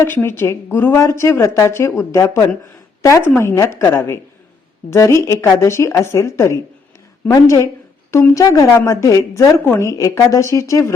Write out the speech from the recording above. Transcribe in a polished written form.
लक्ष्मीचे गुरुवारचे व्रताचे उद्यापन त्याच महिन्यात करावे, जरी एकादशी असेल तरी. म्हणजे तुमच्या घरामध्ये जर कोणी एकादशीचे व्रत